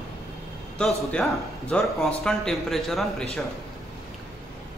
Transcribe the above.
तच होत्या जर कॉन्स्टंट टेम्परेचर आणि प्रेशर.